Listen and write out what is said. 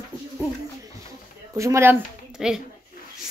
Bonjour madame. Tenez.